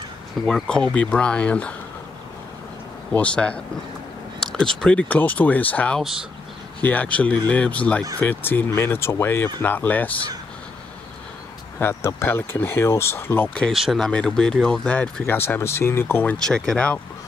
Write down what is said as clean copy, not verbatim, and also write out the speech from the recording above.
Where Kobe Bryant was at. It's pretty close to his house. He actually lives like 15 minutes away, if not less, at the Pelican Hills location. I made a video of that. If you guys haven't seen it, go and check it out.